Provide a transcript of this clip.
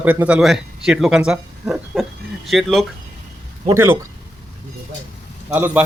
प्रयत्न चालू आहे शेठ लोकांचा. शेठ लोक, मोठे लोक. आलोच बाहेर.